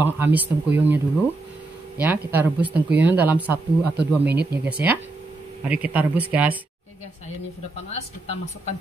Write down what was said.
Amis tengkuyungnya dulu ya. Kita rebus tengkuyungnya dalam 1 atau 2 menit ya guys ya. Mari kita rebus guys. Oke guys, airnya sudah panas, kita masukkan.